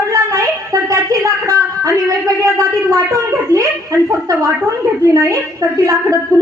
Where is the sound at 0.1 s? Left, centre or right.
Right.